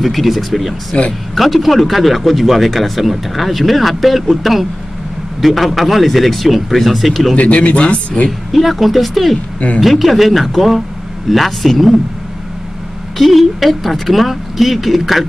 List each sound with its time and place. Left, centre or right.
0.0 s a man's voice: centre
7.3 s a man's voice: left
8.3 s a man's voice: centre
13.2 s a man's voice: centre